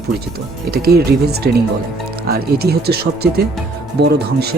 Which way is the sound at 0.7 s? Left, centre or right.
Right.